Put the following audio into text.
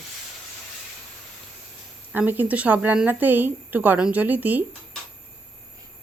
আমি কিন্তু সব রান্নাতেই একটু গরম জলই দিই।